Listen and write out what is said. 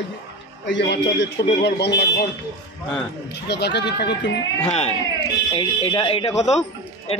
এই যে বাচ্চাদের ছোট ঘর, বাংলা ঘর। হ্যাঁ, সেটা দেখাতে থাকো তুমি। হ্যাঁ, এটা কত? এটা?